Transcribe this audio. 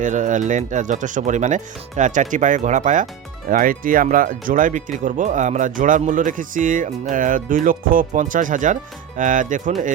এর লেন্থ যথেষ্ট পরিমাণে, চারটি পায়ে ঘোড়া পায়া। এটি আমরা জোড়ায় বিক্রি করব। আমরা জোড়ার মূল্য রেখেছি 2,50,000। দেখুন।